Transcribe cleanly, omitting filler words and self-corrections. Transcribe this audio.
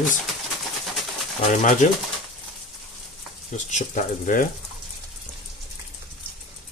I imagine. Just chuck that in there.